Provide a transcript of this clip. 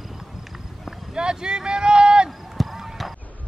Yaji Miran!